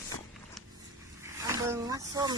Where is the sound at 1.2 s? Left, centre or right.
Centre.